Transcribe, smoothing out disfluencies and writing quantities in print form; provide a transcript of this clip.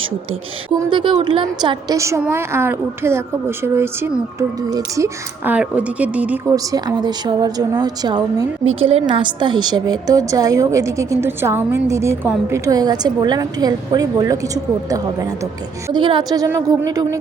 শুতে। ঘুম থেকে উঠলাম 4টের সময়, আর উঠে দেখো বসে রয়েছি, মুখ টুক ধুয়েছি। আর ওদিকে দিদি করছে আমাদের সবার জন্য চাউমিন বিকেলের নাস্তা হিসেবে। তো যাই হোক, এদিকে কিন্তু চাউমিন দিদির কমপ্লিট হয়ে গেছে। বললাম একটু হেল্প করি, বললো কিছু করতে হবে না তোকে। ওদিকে রাত্রের জন্য ঘুগনি টুগনি।